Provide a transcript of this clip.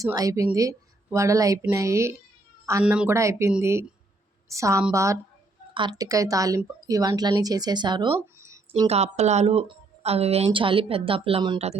అయిపోయింది, వడలు అయిపోయినాయి, అన్నం కూడా అయిపోయింది, సాంబార్, అరటికాయ తాలింపు ఈ వంటలన్నీ చేసేసారు. ఇంకా అప్పలాలు అవి వేయించాలి. పెద్ద అప్పలం ఉంటుంది.